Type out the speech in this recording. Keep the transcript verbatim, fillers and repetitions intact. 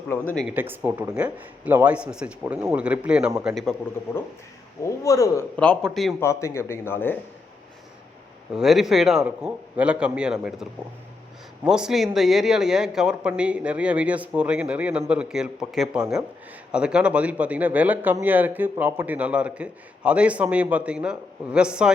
வந்து நீங்கள் டெக்ஸ்ட் போட்டு விடுங்க, இல்லை வாய்ஸ் மெசேஜ் போடுங்க. உங்களுக்கு ரிப்ளை நம்ம கண்டிப்பாக கொடுக்கப்படும். ஒவ்வொரு ப்ராப்பர்ட்டியும் பார்த்தீங்க அப்படின்னாலே வெரிஃபைடாக இருக்கும், விலை கம்மியாக நம்ம எடுத்திருப்போம். மோஸ்ட்லி இந்த ஏரியாவில் ஏன் கவர் பண்ணி நிறைய வீடியோஸ் போடுறீங்க, நிறைய நண்பர்கள் கேள்ப கேட்பாங்க. அதுக்கான பதில் பார்த்தீங்கன்னா விலை கம்மியாக இருக்குது, ப்ராப்பர்ட்டி நல்லா இருக்குது. அதே சமயம் பார்த்தீங்கன்னா விவசாய.